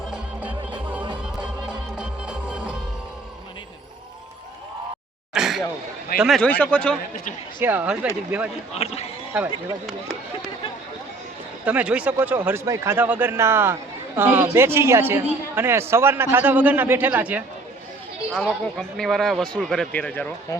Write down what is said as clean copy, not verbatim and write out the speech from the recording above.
તમે જોઈ શકો છો કે હર્ષભાઈ બેવા દે. હા ભાઈ, બેવા દે. તમે જોઈ શકો છો હર્ષભાઈ ખાધા વગરના બેઠી ગયા છે અને સવારના ખાધા વગરના બેઠેલા છે. આ લોકો કંપની વાળા વસૂલ કરે 13,000. હું.